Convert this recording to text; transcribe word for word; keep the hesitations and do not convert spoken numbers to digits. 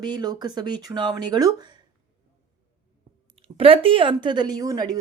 ಲೋಕಸಭೆ ಚುನಾವಣೆಗಳು ಪ್ರತಿ ಹಂತದಲ್ಲಿಯೂ ನಡೆಯುವ.